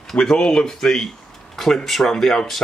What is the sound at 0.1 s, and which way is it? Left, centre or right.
Speech, centre.